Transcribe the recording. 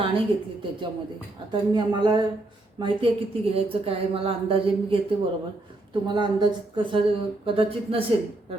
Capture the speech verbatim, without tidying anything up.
दाणे घेतले त्याच्यामध्ये. आता मी मला माहिती आहे किती घ्यायचं काय, मला अंदाजे मी घेते बरोबर. तुम्हाला अंदाज कसा कदाचित नसेल.